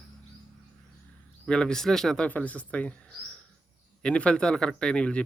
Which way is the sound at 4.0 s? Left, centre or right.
Centre.